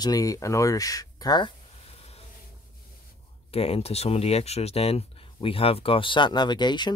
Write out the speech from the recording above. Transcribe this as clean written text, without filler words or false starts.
Originally an Irish car. Get into some of the extras then. We have got sat navigation.